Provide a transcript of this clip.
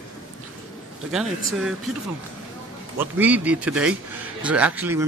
Again, it's beautiful. What we did today is actually we